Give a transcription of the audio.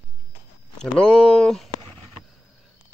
Hello.